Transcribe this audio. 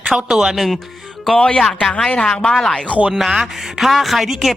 เท่าตัวหนึ่งก็อยากจะให้ทางบ้านหลายคนนะ ถ้าใครที่เก็บ